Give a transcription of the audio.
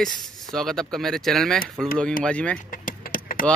स्वागत आपका मेरे चैनल में फुल ब्लॉगिंग बाजी में। तो।